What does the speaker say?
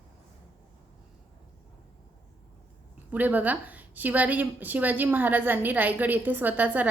पुढे बघा, शिवाजी महाराजांनी रायगड येथे स्वतःचा.